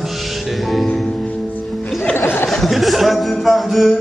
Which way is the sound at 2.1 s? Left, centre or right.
Left.